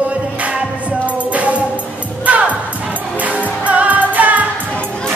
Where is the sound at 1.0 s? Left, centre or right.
Right.